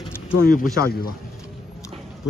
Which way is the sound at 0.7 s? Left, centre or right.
Left.